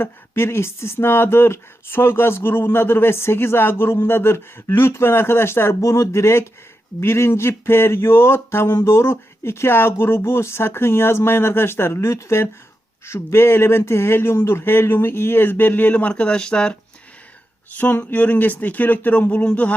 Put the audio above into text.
Bir istisnadır. Soygaz grubundadır ve 8A grubundadır. Lütfen arkadaşlar bunu direkt birinci periyot, tamam doğru, 2A grubu sakın yazmayın arkadaşlar. Lütfen şu B elementi helyumdur. Helyumu iyi ezberleyelim arkadaşlar. Son yörüngesinde 2 elektron bulundu.